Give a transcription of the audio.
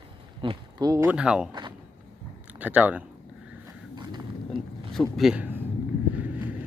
พูนเห่า เข้าเจ้านั่น สุกพี่